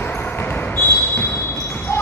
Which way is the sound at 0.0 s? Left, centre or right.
Left.